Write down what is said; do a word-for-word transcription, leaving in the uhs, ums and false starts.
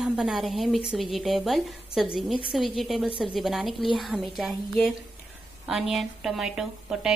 हम बना रहे हैं मिक्स वेजिटेबल सब्जी। मिक्स वेजिटेबल सब्जी बनाने के लिए हमें चाहिए onion, tomato, potato.